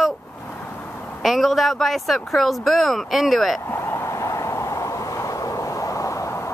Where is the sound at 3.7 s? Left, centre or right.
Left.